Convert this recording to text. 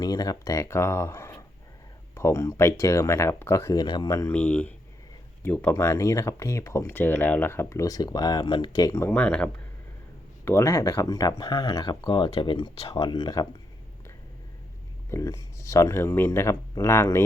นี้นะครับ แต่ก็ ผมไปเจอมานะครับก็คือนะครับมันมี อยู่ประมาณนี้นะครับที่ผมเจอแล้วนะครับ รู้สึกว่ามันเก่งมากๆนะครับ ตัวแรกนะครับอันดับ 5 นะครับ ก็จะเป็นชอนนะครับ เป็นซอนเฮืองมินนะครับร่างนี้